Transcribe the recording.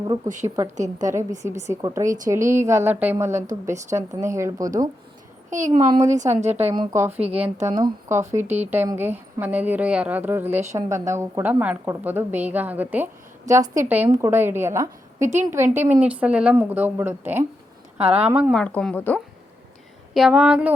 ಖುಷಿಪಟ್ಟು ತಿಂತಾರೆ ಬಿಸಿ ಬಿಸಿ ಕೊಟ್ಟರೆ. ಈ ಚಳಿಗಾಲ ಟೈಮಲ್ಲಂತೂ ಬೆಸ್ಟ್ ಅಂತಲೇ ಹೇಳ್ಬೋದು. ಈಗ ಮಾಮೂಲಿ ಸಂಜೆ ಟೈಮು ಕಾಫಿಗೆ ಅಂತಲೂ, ಕಾಫಿ ಟೀ ಟೈಮ್ಗೆ ಮನೇಲಿರೋ ಯಾರಾದರೂ ರಿಲೇಷನ್ ಬಂದಾಗೂ ಕೂಡ ಮಾಡಿಕೊಡ್ಬೋದು. ಬೇಗ ಆಗುತ್ತೆ, ಜಾಸ್ತಿ ಟೈಮ್ ಕೂಡ ಹಿಡಿಯಲ್ಲ. ವಿತಿನ್ 20 ಮಿನಿಟ್ಸಲ್ಲೆಲ್ಲ ಮುಗ್ದೋಗ್ಬಿಡುತ್ತೆ, ಆರಾಮಾಗಿ ಮಾಡ್ಕೊಬೋದು. ಯಾವಾಗಲೂ.